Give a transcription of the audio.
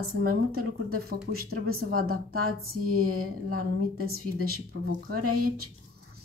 Sunt mai multe lucruri de făcut și trebuie să vă adaptați la anumite sfide și provocări aici.